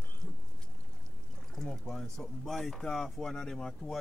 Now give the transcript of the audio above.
Come up and something bite off one of dem or two of